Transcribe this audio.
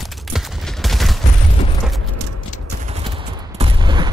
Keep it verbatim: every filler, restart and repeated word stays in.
(no speech)